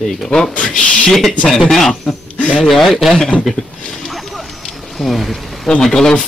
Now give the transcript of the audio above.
There you go. Oh, shit! Now. Yeah, you alright? Yeah. I'm good. Oh my god, there were